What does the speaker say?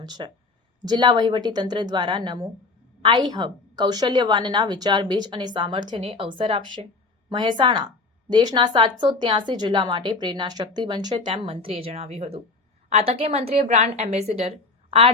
છે. જિલ્લા વહીવટીતંત્ર દ્વારા નમો આઈ હબ કૌશલ્યવાનના વિચાર, બીજ અને સામર્થ્યને અવસર આપશે. મહેસાણા દેશના 783 જિલ્લા માટે પ્રેરણા શક્તિ બનશે તેમ મંત્રીએ જણાવ્યું હતું. આ તકે મંત્રીએ brand ambassador R.